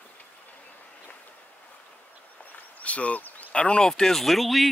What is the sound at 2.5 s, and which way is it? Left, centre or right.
Speech, left.